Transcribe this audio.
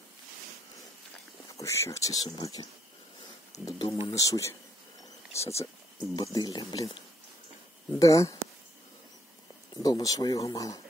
В кущах ці собаки додому несуть. Все це бадилля, блін. Да. Дома свого мало.